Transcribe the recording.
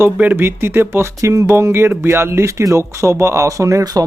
বক্তব্যের ভিত্তিতে পশ্চিমবঙ্গের 42টি লোকসভা আসনের।